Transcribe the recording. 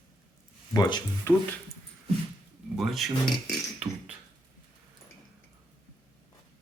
Бачимо тут, бачимо тут.